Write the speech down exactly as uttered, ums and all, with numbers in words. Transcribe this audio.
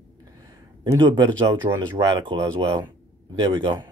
Let me do a better job drawing this radical as well. There we go.